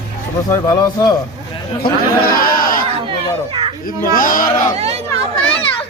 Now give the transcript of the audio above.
তোমরা সবাই ভালো আছো? ঈদ মোবারক।